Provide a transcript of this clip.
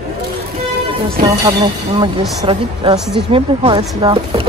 То есть на выходных многие с детьми приходят сюда.